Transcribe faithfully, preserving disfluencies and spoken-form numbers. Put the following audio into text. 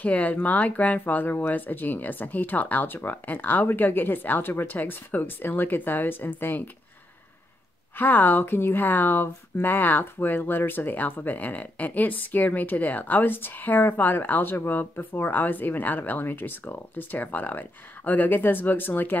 Kid, my grandfather was a genius, and he taught algebra, and I would go get his algebra textbooks and look at those and think, how can you have math with letters of the alphabet in it? And it scared me to death. I was terrified of algebra before I was even out of elementary school. Just terrified of it. I would go get those books and look at